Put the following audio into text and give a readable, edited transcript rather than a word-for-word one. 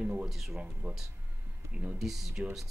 Know what is wrong, but you know, this is just.